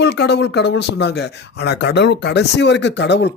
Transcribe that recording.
கடவுள் கடவுள் சொன்னாங்க. ஆனால் கடவுள் கடைசி வரைக்கும் கடவுள்.